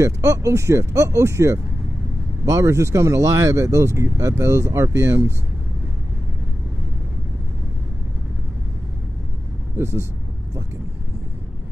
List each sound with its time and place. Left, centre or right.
0.0 s speech: right
9.8 s speech: right